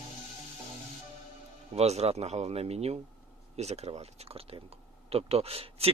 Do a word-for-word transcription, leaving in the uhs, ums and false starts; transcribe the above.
Возврат на головне меню і закривати цю картинку. Тобто ці